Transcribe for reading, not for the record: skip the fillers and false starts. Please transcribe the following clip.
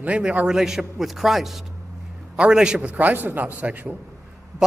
Namely, our relationship with Christ. Our relationship with Christ is not sexual.